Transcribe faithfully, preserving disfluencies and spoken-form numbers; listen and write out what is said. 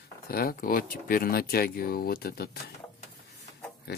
Так, вот теперь натягиваю вот этот.